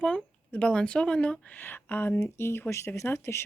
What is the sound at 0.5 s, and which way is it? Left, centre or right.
A woman's voice, centre.